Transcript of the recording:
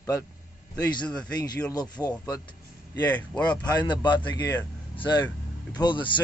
But these are the things you look for. But yeah, what a pain in the butt to get. So we pulled the